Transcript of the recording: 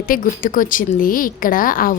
అయితే గుర్తుకొచ్చింది ఇక్కడ ఆ.